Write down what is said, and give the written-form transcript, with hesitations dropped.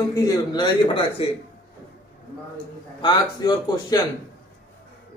कीजिए, लगाइए फटाक से। Ask your question.